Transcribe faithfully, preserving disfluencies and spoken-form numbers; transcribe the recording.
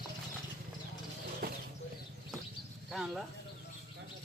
काय आणला?